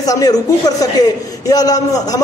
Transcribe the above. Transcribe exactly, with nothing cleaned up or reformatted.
सामने रुकू कर सके। या अल्लाह हम।